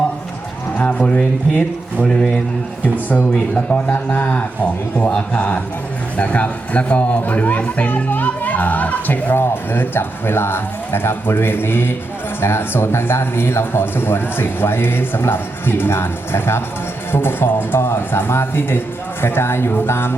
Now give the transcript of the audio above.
บริเวณ pit บริเวณจุด service แล้วก็ด้านหน้าของตัวอาคารนะครับ แล้วก็บริเวณเต็นท์ เช็ครอบหรือจับเวลานะครับ บริเวณนี้นะฮะโซนทางด้านนี้เราขอสงวนสิทธิ์ไว้สำหรับทีมงานนะครับ ผู้ปกครองก็สามารถที่จะกระจายอยู่ตาม